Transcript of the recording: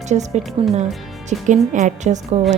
చేసి పెట్టుకున్న chicken add చేసుకోవాలి.